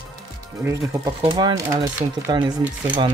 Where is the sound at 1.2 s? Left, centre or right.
Centre.